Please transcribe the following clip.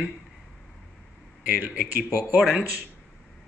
El equipo Orange.